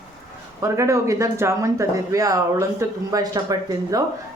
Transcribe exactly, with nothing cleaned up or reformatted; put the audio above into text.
ಹೊರಗಡೆ ಹೋಗಿದ್ದಾಗ ಜಾಮೂನ್ ತಂದಿದ್ವಿ. ಅವಳಂತೂ ತುಂಬ ಇಷ್ಟಪಟ್ಟು ತಿಂದ್ಲು.